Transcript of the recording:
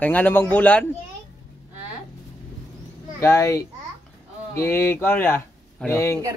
Kay nga namang bulan? Ha? Kay gi kuan ya. Ano? Ning.